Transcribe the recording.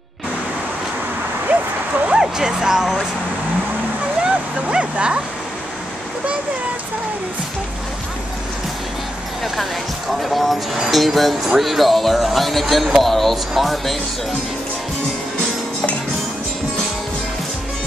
It's gorgeous out. I love the weather. The weather outside is no comment. Car bombs, even $3 Heineken bottles are being served.